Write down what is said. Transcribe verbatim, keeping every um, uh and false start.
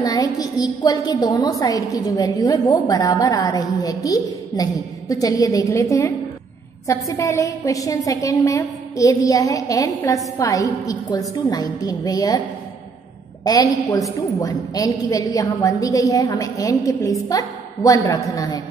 है कि इक्वल के दोनों साइड की जो वैल्यू है वो बराबर आ रही है कि नहीं। तो चलिए देख लेते हैं। सबसे पहले क्वेश्चन सेकंड में ए दिया है n plus five equals to nineteen where n equals to one. N की वैल्यू यहाँ वन दी गई है, हमें एन के प्लेस पर वन रखना है।